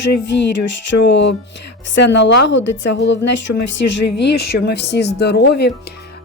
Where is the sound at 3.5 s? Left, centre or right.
Left.